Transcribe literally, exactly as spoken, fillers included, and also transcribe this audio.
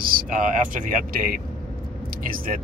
Uh, after the update is that